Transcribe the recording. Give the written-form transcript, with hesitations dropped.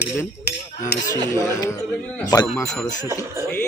থাকবেন শ্রী মা সরস্বতী।